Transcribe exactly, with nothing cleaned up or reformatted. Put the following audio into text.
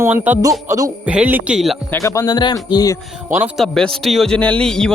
ಅನ್ನುವಂಥದ್ದು ಅದು ಹೇಳಲಿಕ್ಕೆ ಇಲ್ಲ. ಯಾಕಪ್ಪ ಅಂತಂದರೆ ಈ one of the best ಯೋಜನೆಯಲ್ಲಿ ಈ.